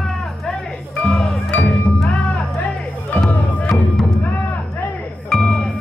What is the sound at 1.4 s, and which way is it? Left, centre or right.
Music, left.